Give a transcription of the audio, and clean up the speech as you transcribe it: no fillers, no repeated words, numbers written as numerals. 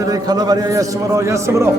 칼라바리아 예수으로 예수으로.